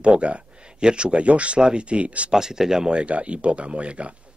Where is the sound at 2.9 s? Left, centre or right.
Right.